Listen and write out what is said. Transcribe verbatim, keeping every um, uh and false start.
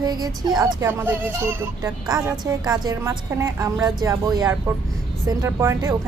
হয়ে গেছি। আজকে আমাদের কিছু টুকটাক কাজ আছে। কাজের মাঝখানে আমরা যাব এয়ারপোর্ট সেন্টার পয়েন্টে। ওখানে।